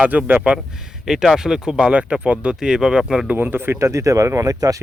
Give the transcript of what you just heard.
আজব ব্যাপার। এটা আসলে খুব ভালো একটা পদ্ধতি, এইভাবে আপনারা ডুবন্ত ফিডটা দিতে পারেন। অনেক চাষি।